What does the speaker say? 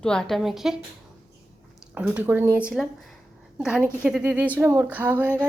একটু আটা মেখে রুটি করে নিয়েছিলাম, ধানিকে খেতে দিয়ে দিয়েছিলাম, ওর খাওয়া হয়ে গেছে।